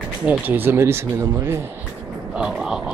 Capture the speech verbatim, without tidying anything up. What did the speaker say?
Ето и замирисаме на море. Ау, ау,